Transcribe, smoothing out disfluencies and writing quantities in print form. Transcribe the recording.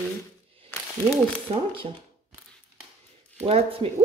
Numéro 5. What? Mais où